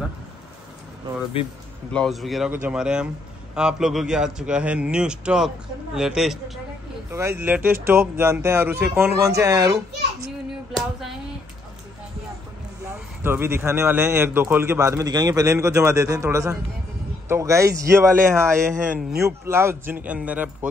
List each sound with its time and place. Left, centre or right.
1.4 s speech: centre
1.9 s a man's voice: centre
10.7 s a sound: centre
13.2 s a man's voice: centre